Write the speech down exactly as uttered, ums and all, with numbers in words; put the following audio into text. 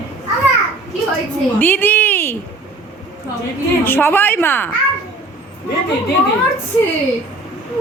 কি হয়েছে? দিদি, সবাই মা। মারছে।